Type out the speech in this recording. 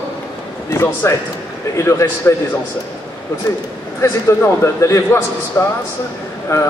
Les ancêtres et le respect des ancêtres. Donc c'est très étonnant d'aller voir ce qui se passe.